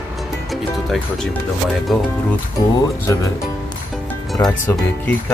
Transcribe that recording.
I tutaj chodzimy do mojego ogródku, żeby brać sobie kilka.